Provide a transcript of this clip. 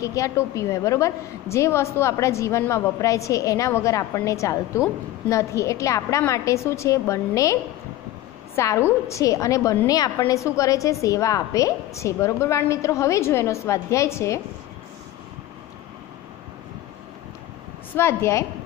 કે આ ટોપી હોય, બરોબર? જે વસ્તુ આપણા જીવનમાં વપરાય છે એના વગર આપણને ચાલતું નથી. એટલે આપણા માટે શું છે? બંને સારું છે અને બંને આપણને શું કરે છે? સેવા આપે છે, બરોબર બાળ મિત્રો? હવે જો એનો સ્વાધ્યાય છે. સ્વાધ્યાય.